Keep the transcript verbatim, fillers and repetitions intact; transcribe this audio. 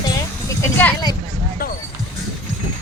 ఇక్కడ.